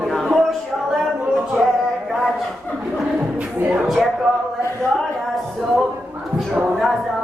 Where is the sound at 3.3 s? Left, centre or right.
Right.